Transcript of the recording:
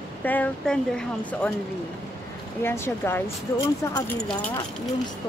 Tender Homes only. Ayan siya guys. Doon sa kabila, yung store.